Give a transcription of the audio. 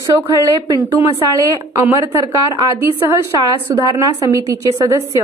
अशोक हळ्ळे, पिंटू मसाळे, अमर थरकार आदीसह शाळा सुधारणा समितीचे सदस्य.